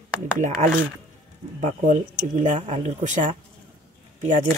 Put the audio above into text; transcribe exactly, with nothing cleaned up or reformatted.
এগুলা আলুর বাকল, এগুলা আলুর খোসা, পেঁয়াজের।